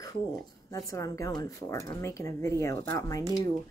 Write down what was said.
Cool. That's what I'm going for. I'm making a video about my new